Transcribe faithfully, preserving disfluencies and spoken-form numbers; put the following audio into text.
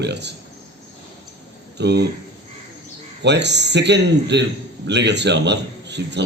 আছে। তো কয়েক সেকেন্ডের লেগেছে আমার সিদ্ধান্ত।